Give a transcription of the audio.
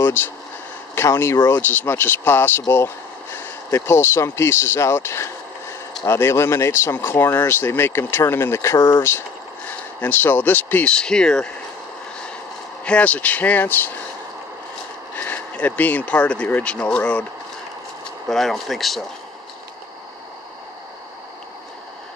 Roads, county roads as much as possible. They pull some pieces out. They eliminate some corners. They make them turn them into curves. And so this piece here has a chance at being part of the original road, but I don't think so.